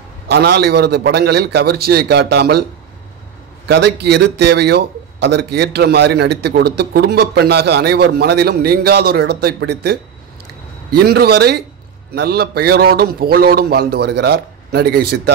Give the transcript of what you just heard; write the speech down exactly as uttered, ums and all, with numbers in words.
ஆனால் இவரது படங்களில் கவர்ச்சியை காட்டாமல் கதைக்கு எது தேவையோ அதற்கு ஏற்ற மாதிரி நடித்து கொடுத்து குடும்ப பெண்ணாக அனைவர் மனதிலும் நீங்காத ஒரு இடத்தை பிடித்து இன்று வரை நல்ல பெயரோடும் புகழோடும் வாழ்ந்து வருகிறார் நடிகை சித்தாரா.